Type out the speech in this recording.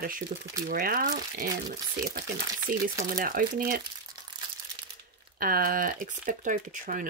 A Sugar Cookie Royale, and let's see if I can see this one without opening it. Expecto Patronum.